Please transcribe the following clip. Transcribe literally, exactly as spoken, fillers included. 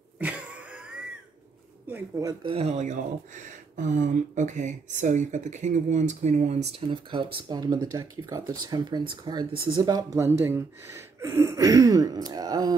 Like, what the hell, y'all? Um, okay, so you've got the King of Wands, Queen of Wands, Ten of Cups, bottom of the deck, you've got the Temperance card. This is about blending. uh,